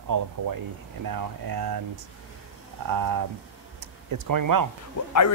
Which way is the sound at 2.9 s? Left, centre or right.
Right.